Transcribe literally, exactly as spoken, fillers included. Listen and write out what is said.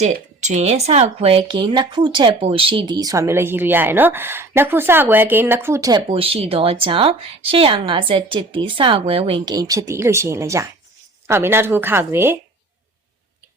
တွင်စခွဲကိန်းနှစ်ခုထက်ပိုရှိသည်ဆိုတာမျိုးလည်းရေးလို့ရတယ်နော်နှစ်ခုစခွဲကိန်းနှစ်ခုထက်ပိုရှိသောကြောင့်ရှစ်ရာငါးဆယ့်တစ်သည်စခွဲဝင်ကိန်းဖြစ်သည်လို့ရေးရင်လည်းရတယ်ဟုတ်ပြီနောက်တစ်ခုခခွေး။